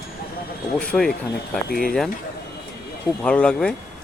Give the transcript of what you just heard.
অবশ্যই এখানে কাটিয়ে যান, খুব ভালো লাগবে।